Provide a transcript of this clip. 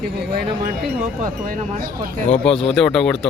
పోయినామంటే ఓపాస్ పోయినామంటే కొట్టే. ఓపాస్ పోతే ఒట్ట కొడతావు.